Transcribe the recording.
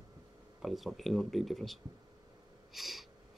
But it's not a big difference.